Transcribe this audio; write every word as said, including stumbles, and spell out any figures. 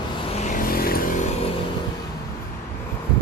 (no speech)